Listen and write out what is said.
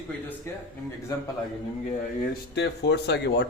ಪೇಜಸ್ಗೆ ನಿಮ್ಗೆ ಎಕ್ಸಾಂಪಲ್ ಆಗಿ, ನಿಮಗೆ ಎಷ್ಟೇ ಫೋರ್ಸ್ ಆಗಿ ವಾಟರ್.